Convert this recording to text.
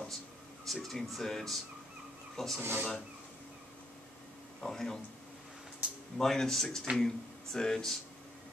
16 thirds plus another, oh hang on, minus 16 thirds.